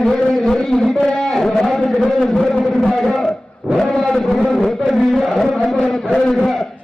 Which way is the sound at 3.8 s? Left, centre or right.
Centre.